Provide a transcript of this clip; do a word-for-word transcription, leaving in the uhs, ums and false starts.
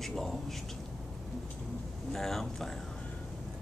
Lost, now I'm found.